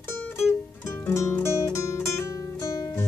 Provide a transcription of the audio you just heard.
(no speech)